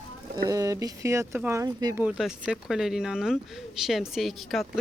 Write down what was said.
Bir fiyatı var ve burada ise Kolelina'nın şemsiye iki katlı.